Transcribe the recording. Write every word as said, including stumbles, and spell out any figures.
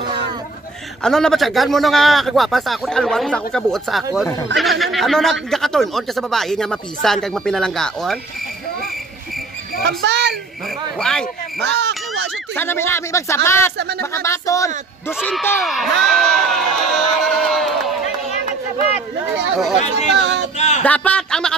Ano na batyagan mo no nga kagwapa sa akon, kalwan mo sa akon, kabuot sa akon? Ano na gaka-turn on ka sa babae nga mapisan kag mapinalanggaon? Hambal! Why? Ma Sana may nami magsabat. Makabaton. Dusinto. Oo. Dapat ang maka